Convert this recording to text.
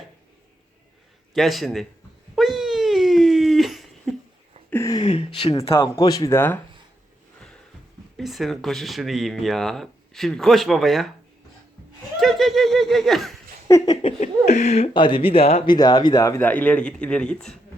Gel şimdi. Uy. Şimdi tamam, koş bir daha. Bir senin koşuşunu yiyeyim ya. Şimdi koş babaya. Gel gel gel gel gel gel. Hadi bir daha, bir daha, bir daha, bir daha. İleri git, ileri git.